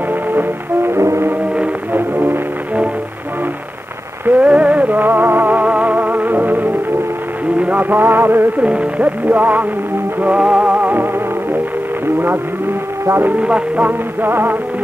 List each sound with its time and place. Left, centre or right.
0.3 s music: right
0.9 s brass instrument: right
2.0 s music: right
4.3 s music: right
8.6 s music: right
13.4 s music: right